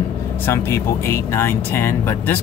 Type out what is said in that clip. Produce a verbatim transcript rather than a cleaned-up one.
Some people eight, nine, ten, but this